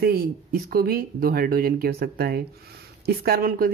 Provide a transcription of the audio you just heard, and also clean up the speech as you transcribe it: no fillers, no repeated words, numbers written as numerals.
ही इसको भी 2 हाइड्रोजन की आवश्यकता है। इस कार्बन को।